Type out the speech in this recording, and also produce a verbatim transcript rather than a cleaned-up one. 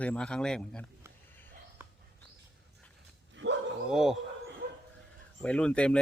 เคยมาครั้งแรกเหมือนกัน โอ้ วัยรุ่นเต็มเลย